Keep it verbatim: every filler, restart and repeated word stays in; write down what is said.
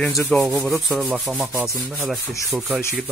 Birinci dolğu vurub sonra laklamaq lazımdır. Hələ ki şkurka işi.